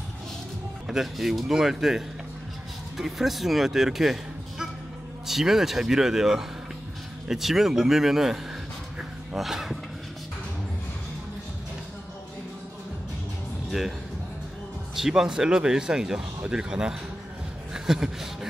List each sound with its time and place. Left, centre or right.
0.8 s speech: centre
13.7 s speech: centre
15.0 s speech: centre